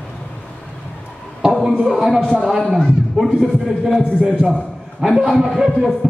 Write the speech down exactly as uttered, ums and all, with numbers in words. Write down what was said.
Auf unsere Heimatstadt Eisenach und diese Friedrich-Wilhelms-Gesellschaft. Ein einmal kräftiges.